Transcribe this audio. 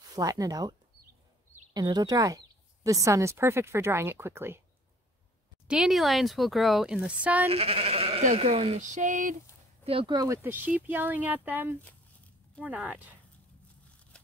Flatten it out, and it'll dry. The sun is perfect for drying it quickly. Dandelions will grow in the sun, they'll grow in the shade, they'll grow with the sheep yelling at them, or not.